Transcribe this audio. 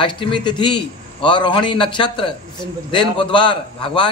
अष्टमी तिथि और रोहिणी नक्षत्र, दिन बुधवार, भगवान।